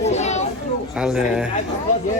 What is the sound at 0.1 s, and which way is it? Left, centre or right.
Children playing, centre.